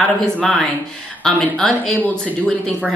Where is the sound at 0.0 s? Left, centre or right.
Centre.